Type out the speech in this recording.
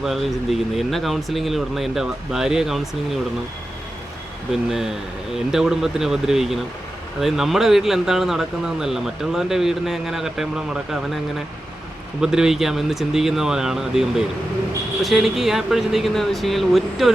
പലരും ചിന്തിക്കുന്നത്. എന്നെ കൗൺസിലിങ്ങിന് വിടണം, എന്റെ ഭാര്യയെ കൗൺസിലിങ്ങിന് വിടണം, പിന്നെ എന്റെ കുടുംബത്തിനെ ഉപദ്രവിക്കണം. അതായത് നമ്മുടെ വീട്ടിൽ എന്താണ് നടക്കുന്നതെന്നല്ല, മറ്റുള്ളവന്റെ വീടിനെ എങ്ങനെ കട്ടയമ്പടം മടക്കാം, അവനെ എങ്ങനെ ഉപദ്രവിക്കാം എന്ന് ചിന്തിക്കുന്നവരാണ് അധികം പേര്. പക്ഷേ ഞാൻ എപ്പോഴും ചിന്തിക്കുന്നതെന്ന് വെച്ച് കഴിഞ്ഞാൽ ഒറ്റ ഒരു